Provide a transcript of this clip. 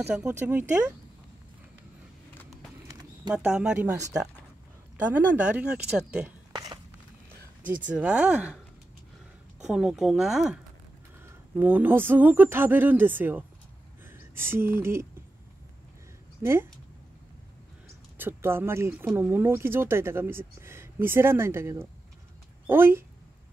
ちゃん、こっち向いて。また余りました。ダメなんだ、アリが来ちゃって。実は、この子が、ものすごく食べるんですよ。新入り。ね。ちょっとあまりこの物置状態だから見せらんないんだけど。おい。